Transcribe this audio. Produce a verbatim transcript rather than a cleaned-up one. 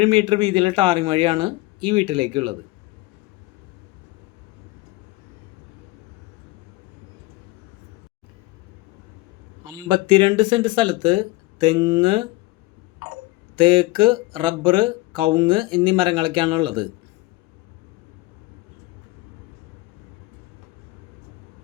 Metre വീതിയിലെ tarring വഴിയാണ് ഈ വീട്ടിലേക്കുള്ളത്. അമ്പത്തിരണ്ട് സെൻറ്റ് സ്ഥലത്ത് തെങ്ങ്, തേക്ക്, റബ്ബർ, കവുങ്ങ് എന്നീ മരങ്ങളൊക്കെയാണ് ഉള്ളത്.